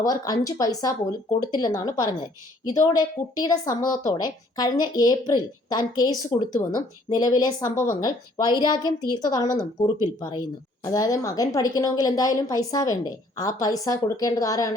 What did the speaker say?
അവർ 5 പൈസ പോലും കൊടുത്തില്ലെന്നാണ് പറഞ്ഞത്. ഇതോടെ കുട്ടിയുടെ സമ്മതത്തോടെ കഴിഞ്ഞ ഏപ്രിൽ താൻ കേസ് കൊടുത്തുവെന്നും നിലവിലെ സംഭവങ്ങൾ വൈരാഗ്യം തീർത്തതാണെന്നും കുറിപ്പിൽ പറയുന്നു. അതായത് മകൻ പഠിക്കണമെങ്കിൽ എന്തായാലും പൈസ വേണ്ടേ? ആ പൈസ കൊടുക്കേണ്ടത് ആരാണ്?